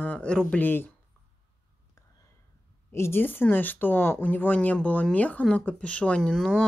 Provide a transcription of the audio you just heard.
рублей. Единственное, что у него не было меха на капюшоне, но